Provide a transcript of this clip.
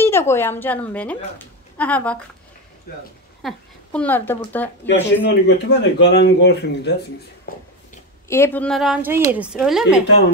De koyam canım benim. Aha bak. Heh, bunları da burada yiyeceğiz. Ya şimdi onu götürme de kalanını korsun gidersiniz. Bunları anca yeriz öyle mi? İyi tamam.